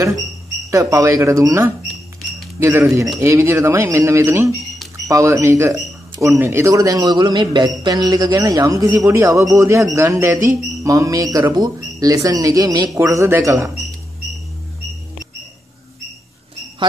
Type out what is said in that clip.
Power එකට දුන්නා ගෙදර තියෙන. ඒ විදිහට තමයි මෙන්න මෙතනින් පවර් මේක ඔන් වෙන්නේ. එතකොට දැන් ඔයගොල්ලෝ මේ බැක් පැනල් එක ගැන යම්කිසි පොඩි අවබෝධයක් ගන්න ඇති මම මේ කරපු ලෙසන් එකේ මේ කොටස දැකලා.